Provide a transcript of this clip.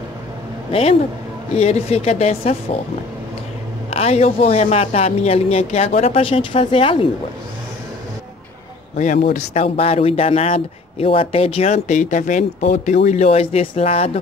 Vendo? E ele fica dessa forma. Aí eu vou arrematar a minha linha aqui agora pra gente fazer a língua. Oi, amor, está um barulho danado. Eu até adiantei, tá vendo? Botei o ilhós desse lado.